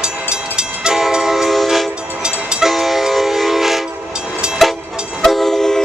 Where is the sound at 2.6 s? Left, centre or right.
Centre.